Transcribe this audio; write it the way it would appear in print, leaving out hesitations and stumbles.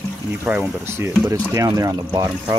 You probably won't be able to see it, but it's down there on the bottom,